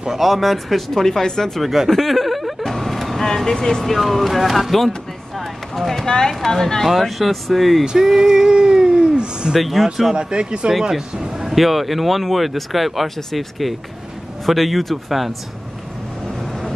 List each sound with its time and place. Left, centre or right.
0.1 s speech: centre
1.6 s speech: centre
1.9 s vehicle: centre
3.3 s speech: centre
6.9 s speech: centre
8.0 s speech: centre
9.6 s speech: centre
10.1 s speech: right
10.7 s speech: centre